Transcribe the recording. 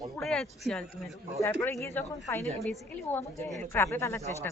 পড়ে যাচ্ছে আলটিমেটলি। তারপরে গিয়ে যখন ফাইনালি, বেসিক্যালি ও আমাকে ট্র্যাপে ফেলার চেষ্টা।